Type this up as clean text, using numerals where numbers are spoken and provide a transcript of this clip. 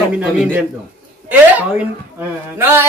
Mi nani nden ɗon. Eh? No.